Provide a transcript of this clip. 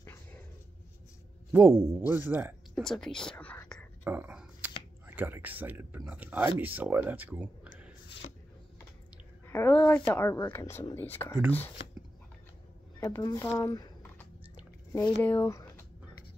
Whoa, what is that? It's a V-Star marker. Oh, I got excited for nothing. Ivysaur, that's cool. I really like the artwork in some of these cards. Ebonpom, Nadu.